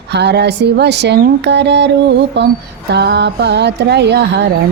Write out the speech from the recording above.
హర శివ శంకర రూపం తాపత్రయహరణం.